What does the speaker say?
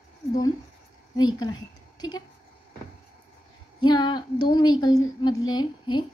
दोन व्हेकल आहेत. ठीक आहे, ह्या दोन व्हेकलमधले हे.